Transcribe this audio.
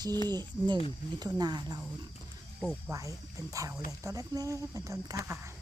ที่1มิถุนาเรา ปลูกไว้เป็นแถวเลยต้นเล็กๆเป็นต้นกล้า